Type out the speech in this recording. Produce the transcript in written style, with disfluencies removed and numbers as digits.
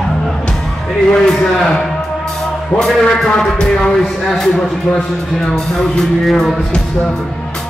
Anyways, welcome to Red Carpet Day. I always ask you a bunch of questions, you know, how was your year, all this good stuff. And